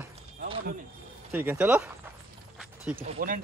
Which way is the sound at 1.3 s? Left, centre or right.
Centre.